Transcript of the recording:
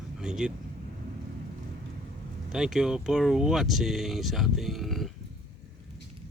Mahigit. Thank you for watching sa ating.